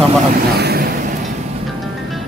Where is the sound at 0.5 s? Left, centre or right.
Right.